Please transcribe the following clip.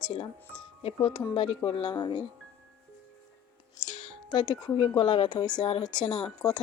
ছিলাম, এই প্রথমবারই করলাম আমি, তাইতে খুবই গলা ব্যথা হয়েছে, আর হচ্ছে না কথা।